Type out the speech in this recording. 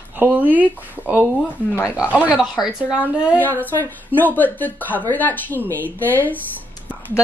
Holy, oh my god. Oh my god, the hearts around it. Yeah, that's why. No, but the cover that she made this.